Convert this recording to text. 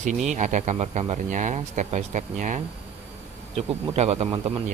Sini ada gambar-gambarnya, step by stepnya. Cukup mudah kok teman-teman.